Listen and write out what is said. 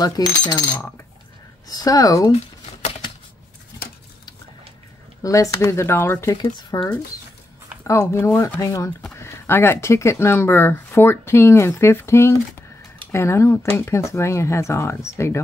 Lucky Shamrock. So, let's do the dollar tickets first. Oh, you know what? Hang on. I got ticket number 14 and 15. And I don't think Pennsylvania has odds. They don't.